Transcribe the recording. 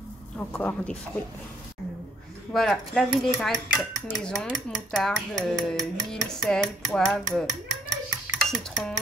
Encore des fruits. Voilà, la vinaigrette maison, moutarde, huile, sel, poivre, citron.